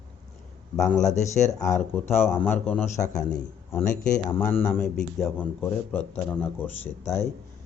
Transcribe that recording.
বাংলাদেশের আর কোথাও আমার কোনো শাখা নেই। অনেকেই আমার নামে বিজ্ঞাপন করে প্রতারণা করছে, তাই।